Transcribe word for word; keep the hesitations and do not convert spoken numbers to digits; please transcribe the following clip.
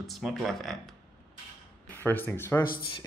Smart Life app. First things first.